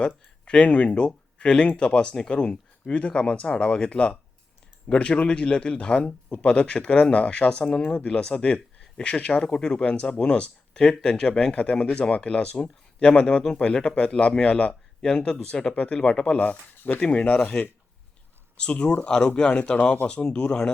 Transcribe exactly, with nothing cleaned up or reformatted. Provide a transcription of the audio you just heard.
Trend window, trailing तपासणी करून विविध कामांचा आढावा घेतला. गडचिरोली जिल्ह्यातील धान उत्पादक शेतकऱ्यांना शासनानं दिलासा देत एकशे चार कोटी रुपयांचा बोनस थेट त्यांच्या बँक खात्यामध्ये जमा केला असून या माध्यमातून पहिल्या टप्प्यात लाभ मिळाला. यानंतर दुसऱ्या टप्प्यातील वाटपाला गती मिळणार आहे. सुदृढ आरोग्य आणि तणावापासून दूर राहण्या.